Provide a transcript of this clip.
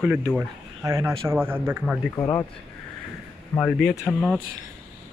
كل الدول. هاي هنا شغلات عندك مال ديكورات مال البيت همات.